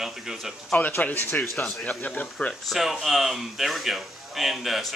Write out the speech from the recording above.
It goes up to 2. Oh, that's right. It's 2 stun. Yep, correct. So, there we go. And so.